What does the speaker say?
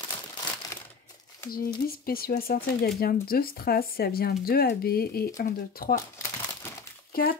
J'ai 8 spéciaux à sortir, il y a bien 2 strass, il y a bien 2 AB et 1, 2, 3, 4.